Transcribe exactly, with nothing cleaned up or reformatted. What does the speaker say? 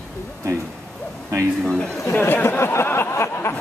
Hey, how you doing?